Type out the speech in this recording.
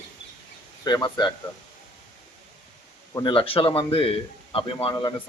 Famous actor. కొన్ని లక్షల మంది అభిమానులను.